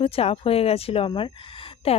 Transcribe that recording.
চাপ হয়ে গেছিলো আমার। তো।